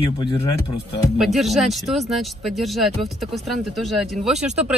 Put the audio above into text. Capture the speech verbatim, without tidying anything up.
Ее подержать просто одну. Подержать, что значит подержать? Вов, ты такой странный, ты тоже один. В общем, что происходит?